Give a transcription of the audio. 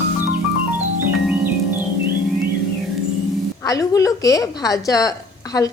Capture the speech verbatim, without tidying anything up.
আলুগুলোকে ভাজা হালকা।